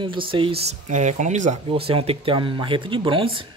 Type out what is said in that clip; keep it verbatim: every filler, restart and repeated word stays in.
Vocês é, economizar. Vocês vão ter que ter uma marreta de bronze.